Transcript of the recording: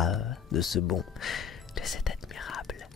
De ce bon, de cet admirable.